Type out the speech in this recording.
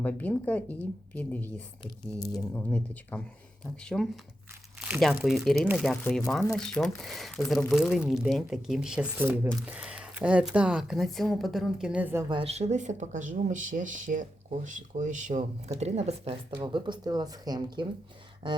Бабінка і підвіс такий, ну, ниточка. Так що дякую, Ірина, дякую, Івана, що зробили мій день таким щасливим. Так, на цьому подарунки не завершилися. Покажу вам ще кое-що. Катерина Безпестова випустила схемки.